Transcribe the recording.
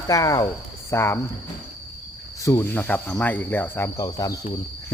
3930นะครับเอามาอีกแล้ว3930